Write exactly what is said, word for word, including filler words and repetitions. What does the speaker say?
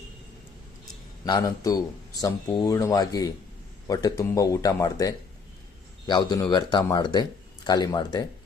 ನಾನಂತೂ ಸಂಪೂರ್ಣವಾಗಿ ಹೊಟ್ಟೆ ತುಂಬ ಊಟ ಮಾಡಿದೆ, ಯಾವುದನ್ನು ವ್ಯರ್ಥ ಮಾಡದೆ ಖಾಲಿ ಮಾಡಿದೆ.